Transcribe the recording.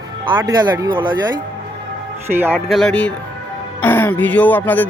Art gallery বলা যায়, সেই আর্ট গ্যালারির ভিডিও আপনাদের।